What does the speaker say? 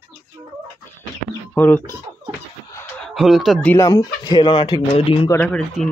হলুদটা দিলাম, খেলো না ঠিক মতো। ডিম কটা ফেটে তিন।